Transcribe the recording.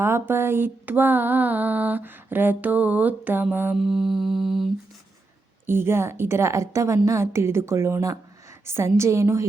ಸ್ಥಾಪಯಿತ್ವಾ ರಥೋತ್ತಮಂ. ಈಗ ಇದರ ಅರ್ಥವನ್ನು ತಿಳಿದುಕೊಳ್ಳೋಣ. ಸಂಜಯನು.